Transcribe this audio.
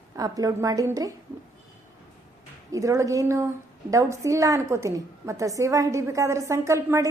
Upload ಮಾಡೀನಿ. ಇದ್ರೊಳಗೇನು doubts ಇಲ್ಲ ಅನ್ಕೋತೀನಿ. ಮತ್ತು ಸೇವಾ ಹಿಡಿಬೇಕಾದ್ರೆ ಸಂಕಲ್ಪ ಮಾಡಿ.